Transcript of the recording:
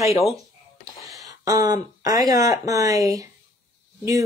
Title. I got my new